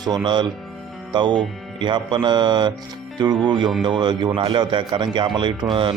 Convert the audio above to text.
Sonal, tau ह्या पण तिळगुळ घेऊन घेऊन आल्या होत्या, कारण की आम्हाला इथून.